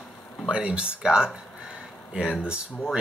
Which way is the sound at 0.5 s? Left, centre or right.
Centre.